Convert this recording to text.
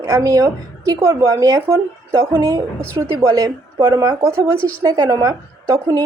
আমিও কি করব আমি এখন? তখনই শ্রুতি বলে, পরমা কথা বলছিস না কেন মা? তখনই।